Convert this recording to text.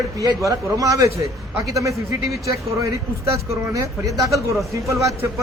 PI દ્વારા કરવામાં આવે છે. બાકી તમે સીસીટીવી ચેક કરો, એની પૂછતાછ કરો અને ફરિયાદ દાખલ કરો. સિમ્પલ વાત છે.